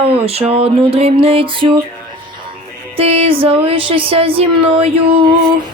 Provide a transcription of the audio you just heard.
Лише одну дрібницю. Ти залишишся зі мною.